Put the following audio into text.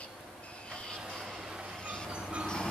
(no speech)